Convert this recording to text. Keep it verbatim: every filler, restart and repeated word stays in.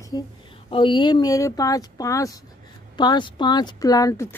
और ये मेरे पास पाँच पाँच पांच प्लांट।